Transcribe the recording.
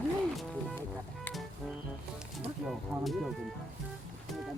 เกี่ยวคอมันเกี่ยวกัน